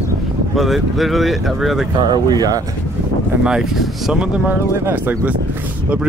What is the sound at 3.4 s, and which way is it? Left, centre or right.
Speech, centre.